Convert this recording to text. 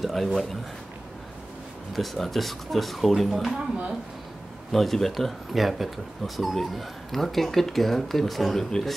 The eye white, huh? Just hold him. Now is it better? Yeah, better. Not so red. Okay, good girl, good girl. Not so red.